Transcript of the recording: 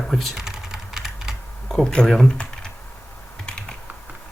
Yapmak için kopyalayalım.